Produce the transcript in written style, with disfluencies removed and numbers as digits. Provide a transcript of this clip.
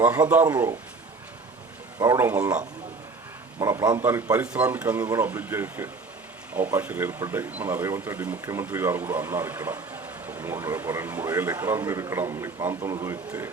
రహదారులు రావడం వలన మన ప్రాంతానికి పారిశ్రామికంగా కూడా అభివృద్ధి చేసే అవకాశాలు ఏర్పడ్డాయి. మన రేవంత్ రెడ్డి ముఖ్యమంత్రి గారు కూడా అన్నారు, ఇక్కడ ఒక 2-3 వేల ఎకరాలు మీరు ఇక్కడ మీ ప్రాంతంలో చూపిస్తే.